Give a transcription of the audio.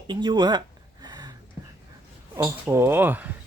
ยังอยู่ฮะ โอ้โห